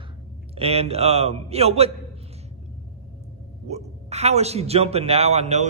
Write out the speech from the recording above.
And, you know, how is she jumping now? I know